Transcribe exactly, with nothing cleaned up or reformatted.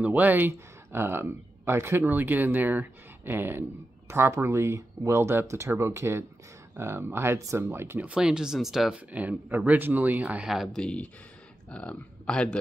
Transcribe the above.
The way. Um, I couldn't really get in there and properly weld up the turbo kit. Um, I had some like, you know, flanges and stuff, and originally I had the um, I had the